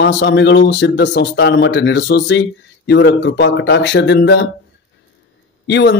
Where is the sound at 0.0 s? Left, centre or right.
Left.